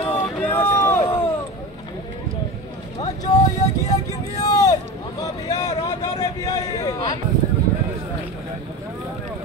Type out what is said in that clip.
بچه یکی یکی بیای. آقا بیا، راه داره بیایی.